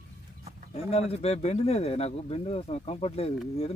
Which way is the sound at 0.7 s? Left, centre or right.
Left.